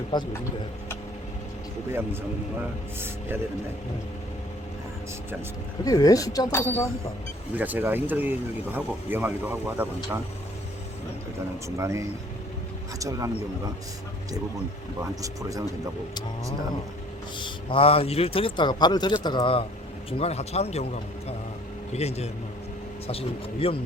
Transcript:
가지고 있는데. 고배양성을 해야 되는데 쉽지 않습니다. 그게 왜 쉽지 않다고 생각합니까? 일 자체가 힘들기도 하고 위험하기도 하고 하다 보니까 일단은 중간에 하차를 하는 경우가 대부분 뭐 한 90% 이상은 된다고 생각합니다. 아, 일을 들였다가 발을 들였다가 중간에 하차하는 경우가 많다. 그게 이제 뭐 사실 위험.